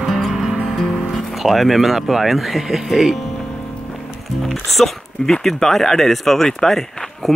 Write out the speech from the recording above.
Tar jeg med meg den her på veien. Hei. Så, hvilket bær er deres favorittbær?